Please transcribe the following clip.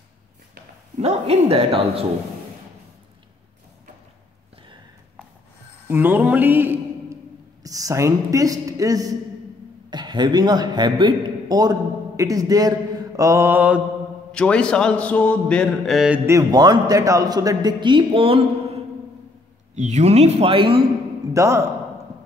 Now in that also, normally scientist is having a habit, or it is their choice also, they want that also, that they keep on unifying the